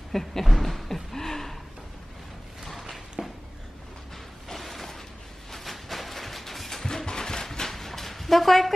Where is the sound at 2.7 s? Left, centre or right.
Centre.